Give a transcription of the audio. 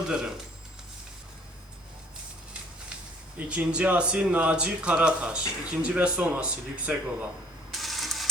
Yıldırım. İkinci asil Naci Karataş. İkinci ve son asil Yüksekova.